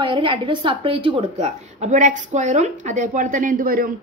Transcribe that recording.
രണ്ടിനും സെപ്പറേറ്റ് കൊടുക്കുക. അപ്പോൾ ഇവിടെ എക്സ് സ്ക്വയറും അതേപോലെ തന്നെ എന്ത് വരും?